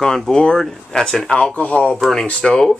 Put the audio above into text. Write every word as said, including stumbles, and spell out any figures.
On board, that's an alcohol burning stove.